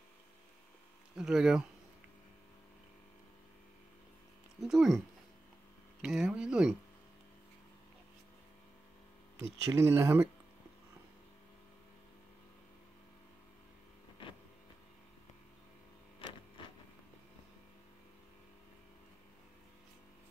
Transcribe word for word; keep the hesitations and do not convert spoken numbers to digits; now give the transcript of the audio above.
Hey, Drago. What are you doing? Yeah, what are you doing? You chilling in the hammock?